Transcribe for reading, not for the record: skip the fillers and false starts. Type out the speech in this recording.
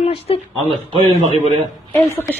Anlaştık. Anlaştık. Koy elini bakayım buraya. El sıkış.